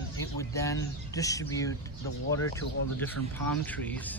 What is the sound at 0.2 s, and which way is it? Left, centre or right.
Speech, centre.